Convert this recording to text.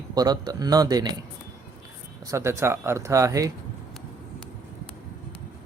परत न देणे असा त्याचा अर्थ आहे.